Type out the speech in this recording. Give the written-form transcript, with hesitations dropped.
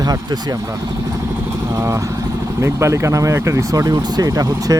হাঁটতেছি আমরা। মেঘবালিকা নামের একটা রিসর্টে উঠছে। এটা হচ্ছে